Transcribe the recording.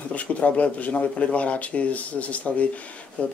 Trošku trable, protože nám vypadli dva hráči ze sestavy.